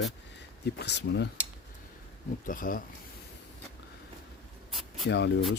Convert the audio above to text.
Dip kısmını mutlaka yağlıyoruz.